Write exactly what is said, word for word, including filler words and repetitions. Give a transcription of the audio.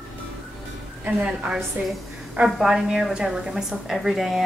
And then obviously our body mirror, which I look at myself every day.